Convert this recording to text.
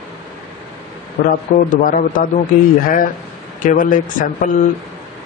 और आपको दोबारा बता दूं कि यह केवल एक सैंपल।